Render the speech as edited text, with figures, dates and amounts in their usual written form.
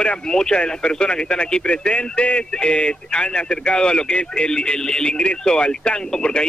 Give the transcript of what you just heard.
Muchas de las personas que están aquí presentes han acercado a lo que es el ingreso al Tanco, porque ahí